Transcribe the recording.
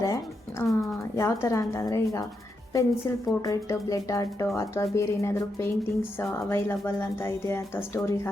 ಯಾವ ಥರ ಅಂತಂದರೆ, ಈಗ pencil portrait, blood art ಅಥವಾ ಬೇರೆ ಏನಾದರೂ ಪೇಂಟಿಂಗ್ಸ್ ಅವೈಲಬಲ್ ಅಂತ ಇದೆ ಅಥವಾ ಸ್ಟೋರಿ.